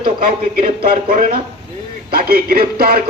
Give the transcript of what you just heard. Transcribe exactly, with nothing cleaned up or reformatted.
তো কাউকে গ্রেপ্তার করে না, তাকে গ্রেপ্তার।